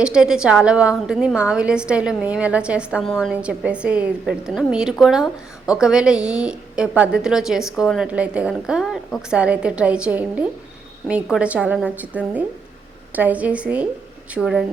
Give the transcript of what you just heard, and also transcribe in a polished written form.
Taste అయితే చాలా బాగుంటుంది. మా విలేజ్ స్టైల్లో మేము ఎలా చేస్తాము అని చెప్పేసి పెడుతున్నాం. మీరు కూడా ఒకవేళ ఈ పద్ధతిలో చేసుకోనట్లయితే కనుక ఒకసారి అయితే ట్రై చేయండి, మీకు కూడా చాలా నచ్చుతుంది. ట్రై చేసి చూడండి.